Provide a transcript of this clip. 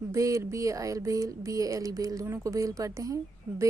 Bail, BAIL bail, BALE bale, दोनों को bell पढ़ते हैं।